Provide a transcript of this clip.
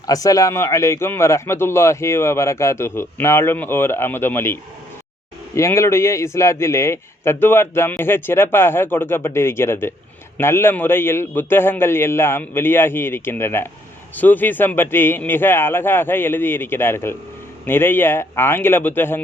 அஸ்ஸலாமு அலைக்கும் வரஹ்மத்துல்லாஹி வபரகாத்துஹு. நாளும் ஓர் அமுதமொழி. எங்களுடைய இஸ்லாத்திலே தத்துவார்த்தம் மிகச் சிறப்பாக கொடுக்கப்பட்டிருக்கிறது. நல்ல முறையில் புத்தகங்கள் எல்லாம் வெளியாகி இருக்கின்றன. சூஃபிசம் பற்றி மிக அழகாக எழுதியிருக்கிறார்கள். நிறைய ஆங்கில புத்தகங்கள்.